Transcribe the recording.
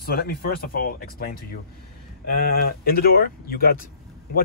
So let me first of all explain to you. In the door, you got what